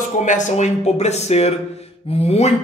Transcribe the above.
Começam a empobrecer, muitos.